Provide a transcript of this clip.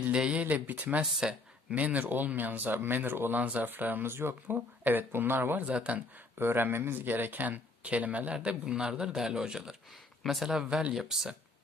Ly ile bitmezse manner olmayan, manner olan zarflarımız yok mu? Evet, bunlar var. Zaten öğrenmemiz gereken kelimeler de bunlardır değerli hocalar. Mesela wel yapısı.